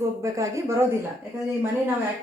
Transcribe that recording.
ಹೋಗಬೇಕಾಗಿ ಬರೋದಿಲ್ಲ. ಯಾಕಂದರೆ ಈ ಮನೆ ನಾವು.